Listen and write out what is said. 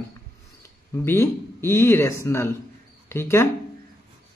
Be irrational, ठीक है।